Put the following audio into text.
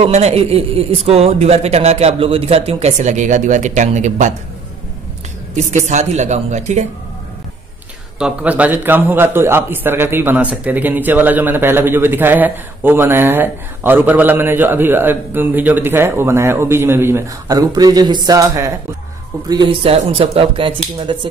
मैंने इसको दीवार पे टंगा के आप लोगों को दिखाती हूँ कैसे लगेगा दीवार के टांगने के बाद। इसके साथ ही लगाऊंगा, ठीक है। तो आपके पास बजट कम होगा तो आप इस तरह करके भी बना सकते हैं। देखिए नीचे वाला जो मैंने पहला वीडियो पे दिखाया है वो बनाया है, और ऊपर वाला मैंने जो अभी वीडियो पे दिखाया है वो बनाया है, वो बीच में। और ऊपरी जो हिस्सा है उन सबको आप कैंची की मदद से।